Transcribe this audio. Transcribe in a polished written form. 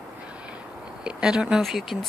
I don't know if you can